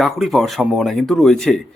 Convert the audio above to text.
চাকরি পাওয়ার সম্ভাবনা কিন্তু রয়েছে।